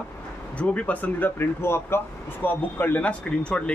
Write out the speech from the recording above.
जो भी पसंदीदा प्रिंट हो आपका उसको आप बुक कर लेना स्क्रीनशॉट।